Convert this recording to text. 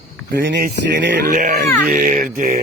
Beni sinirlendirdi.